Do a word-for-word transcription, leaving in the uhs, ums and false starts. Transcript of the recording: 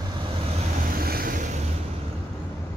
(no speech)